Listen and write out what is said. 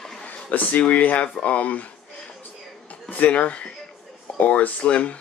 Let's see, we have thinner or slim.